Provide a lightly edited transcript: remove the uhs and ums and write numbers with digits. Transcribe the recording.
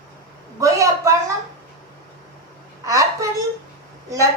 கொய்யாப்பழம், ஆப்பிள்.